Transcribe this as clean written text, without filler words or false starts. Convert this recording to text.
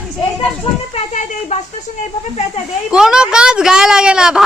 এইটার সঙ্গে পেঁচায় দে, এই বাসটার সঙ্গে এইভাবে পেঁচায় দে। কোনো কাজ গায়ে লাগে না।